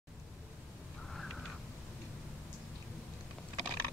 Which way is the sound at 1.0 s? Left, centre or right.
Centre.